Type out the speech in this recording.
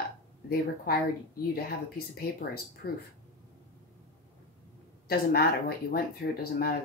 They required you to have a piece of paper as proof. Doesn't matter what you went through, doesn't matter.